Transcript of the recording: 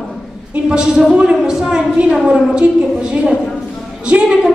In pa še zavoljo mesa in vina moramo čitke požirati. Že.